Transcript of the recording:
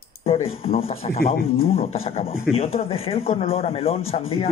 Flores, no te has acabado ni uno, te has acabado. Y otros de gel con olor a melón, sandía.